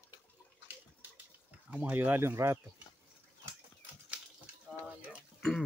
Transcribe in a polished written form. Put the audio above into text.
Vamos a ayudarle un rato. Ah, no.